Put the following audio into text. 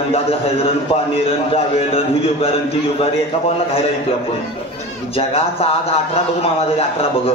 दात घासायचं रन, पाणी run, towel run, ही देऊ का रन, ती देऊ का, एका कोणाला खायला येतोय आपण. जगाचा आज 18 बघ मामा, जरी 18 बघ.